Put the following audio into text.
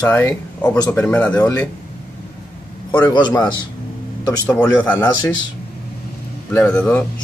Τσάι, όπως το περιμένατε όλοι. Χορηγός μας το ψητοπωλείο Θανάσης. Βλέπετε εδώ.